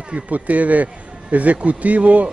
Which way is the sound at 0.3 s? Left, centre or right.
Right.